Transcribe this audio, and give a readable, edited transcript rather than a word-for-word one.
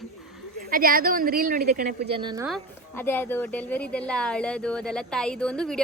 ಅದು ಯಾವುದೋ ಒಂದು ರೀಲ್ ನೋಡಿದೆ ಕಣೆ ಪೂಜಾ ನಾನು. ಅದೇ ಅದು ಡೆಲಿವರಿದೆಲ್ಲ ಅಳೋದು ಅದೆಲ್ಲ ತಾಯಿದು ಒಂದು ವಿಡಿಯೋ.